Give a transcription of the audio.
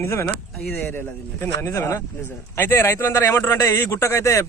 నిజమేనా? ఇదే ఏరియాలో అది. నిజమేనా? నిజమే. అయితే రైతులందరూ ఏమంటారు అంటే ఈ గుట్టకైతే